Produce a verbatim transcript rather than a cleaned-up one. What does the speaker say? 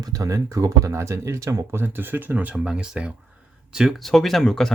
부터는 그것보다 낮은 일 점 오 퍼센트 수준으로 전망했어요. 즉 소비자 물가.